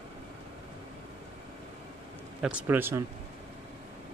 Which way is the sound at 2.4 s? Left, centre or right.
Centre.